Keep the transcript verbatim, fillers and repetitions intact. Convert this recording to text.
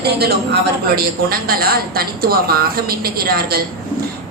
குழந்தைகளும் அவர்களுடைய குணங்களால் தனித்துவமாக மின்னுகிறார்கள்.